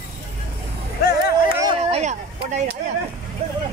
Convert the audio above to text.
අයියා පොඩ්ඩක් ඉන්න අයියා.